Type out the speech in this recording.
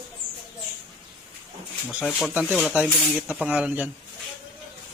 Basta importante, wala tayong binanggit na pangalan dyan.